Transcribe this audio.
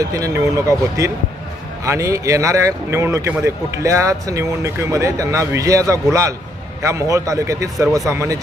पद्धतीने निवडणुका होतील आणि येणाऱ्या निवडणुकीमध्ये कुठल्याच निवडणुकीमध्ये त्यांना विजयाचा गुलाल ह्या मोहोळ तालुक्यातील सर्वसामान्य.